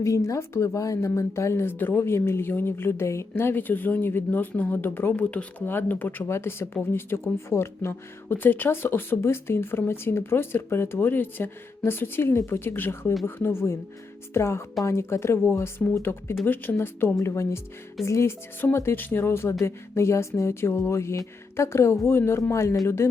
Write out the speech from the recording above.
Війна впливає на ментальне здоров'я мільйонів людей. Навіть у зоні відносного добробуту складно почуватися повністю комфортно. У цей час особистий інформаційний простір перетворюється на суцільний потік жахливих новин. Страх, паніка, тривога, смуток, підвищена стомлюваність, злість, соматичні розлади неясної етіології. Так реагує нормальна людина.